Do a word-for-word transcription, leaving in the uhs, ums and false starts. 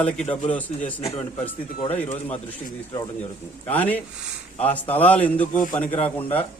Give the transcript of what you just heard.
వాళ్ళకి డబ్బులు వసూలు చేసినటువంటి పరిస్థితి కూడా ఈ రోజు మా దృష్టికి తీసుకురావడం జరుగుతుంది. కానీ ఆ స్థలాలు ఎందుకు పనికి రాకుండా.